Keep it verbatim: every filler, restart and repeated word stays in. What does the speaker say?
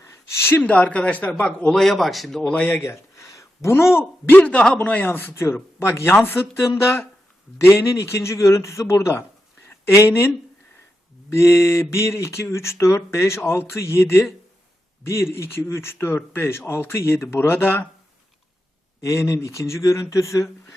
Şimdi arkadaşlar bak olaya bak, şimdi olaya gel. Bunu bir daha buna yansıtıyorum. Bak yansıttığımda D'nin ikinci görüntüsü burada. E'nin bir, iki, üç, dört, beş, altı, yedi. bir, iki, üç, dört, beş, altı, yedi burada. E'nin ikinci görüntüsü.